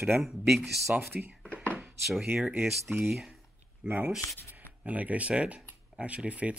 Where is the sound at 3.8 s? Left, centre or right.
Centre.